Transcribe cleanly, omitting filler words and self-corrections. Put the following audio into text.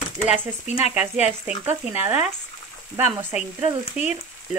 las espinacas ya estén cocinadas, vamos a introducir